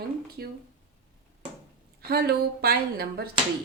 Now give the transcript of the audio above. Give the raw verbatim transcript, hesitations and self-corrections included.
Thank you. Hello, pile number three.